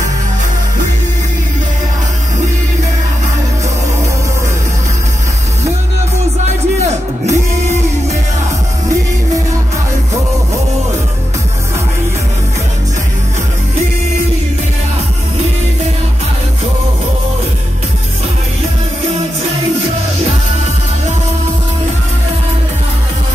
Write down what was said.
Nie mehr, nie mehr Alkohol. Lünne, wo seid ihr? Nie mehr, nie mehr Alkohol. Freie Getränke. Nie mehr, nie mehr Alkohol. Freie Getränke. La, la, la, la, la.